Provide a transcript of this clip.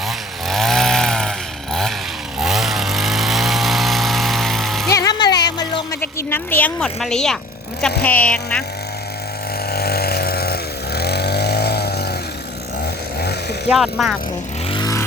เนี่ยถ้าแมลงมันลงมันจะกินน้ำเลี้ยงหมดมะลิอ่ะ มันจะแพงนะ สุดยอดมากเลย